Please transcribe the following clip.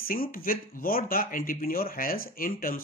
Sync with what the entrepreneur has in terms.